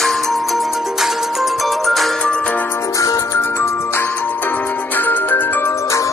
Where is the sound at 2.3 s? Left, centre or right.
Left.